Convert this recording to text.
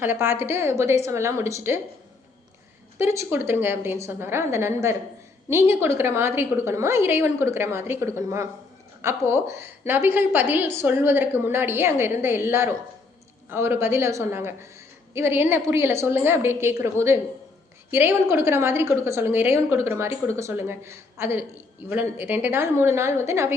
அதை பார்த்துட்டு உபதேசம் எல்லாம் முடிச்சுட்டு பிரித்து கொடுத்துருங்க அப்படின்னு சொன்னாரா அந்த நண்பர். நீங்கள் கொடுக்குற மாதிரி கொடுக்கணுமா, இறைவன் கொடுக்குற மாதிரி கொடுக்கணுமா? அப்போது நபிகள் பதில் சொல்வதற்கு முன்னாடியே அங்கே இருந்த எல்லாரும் அவர் பதிலை சொன்னாங்க. இவர் என்ன புரியலை சொல்லுங்க அப்படின்னு கேட்குற போது, இறைவன் கொடுக்குற மாதிரி கொடுக்க சொல்லுங்க, இறைவன் கொடுக்குற மாதிரி கொடுக்க சொல்லுங்க. அது இவ்வளோ 2 நாள் 3 நாள் வந்து நபி.